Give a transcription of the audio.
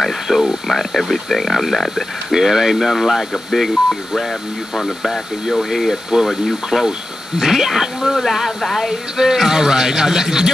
My soul, my everything. I'm not. Yeah, it ain't nothing like a big nigga grabbing you from the back of your head, pulling you closer. Young Moolah, baby. All right. Give